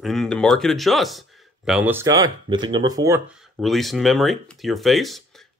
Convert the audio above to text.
And the market adjusts. Boundless Sky, Mythic number 4. Releasing memory to your face.